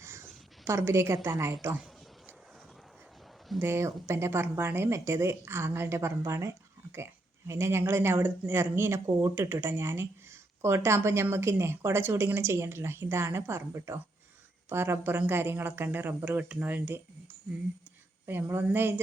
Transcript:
പറമ്പിലേക്ക് എത്താനായിട്ടോ. ഇത് ഉപ്പന്റെ പറമ്പാണ്, മറ്റേത് ആങ്ങളുടെ പറമ്പാണ്. ഓക്കെ, പിന്നെ ഞങ്ങൾ പിന്നെ അവിടെ ഇറങ്ങി പിന്നെ കോട്ടിട്ടു കേട്ടോ. ഞാൻ കോട്ടാകുമ്പോൾ ഞമ്മക്കിന്നെ കുട ചൂടിങ്ങനെ ചെയ്യണ്ടല്ലോ. ഇതാണ് പറമ്പ് കേട്ടോ. അപ്പോൾ റബ്ബറും കാര്യങ്ങളൊക്കെ ഉണ്ട്, റബ്ബർ വെട്ടണവരുണ്ട്. അപ്പോൾ നമ്മളൊന്ന്.